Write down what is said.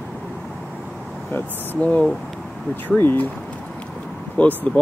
That slow retrieve close to the